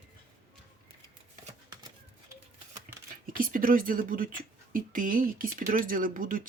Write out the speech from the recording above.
Якісь підрозділи будуть іти, якісь підрозділи будуть.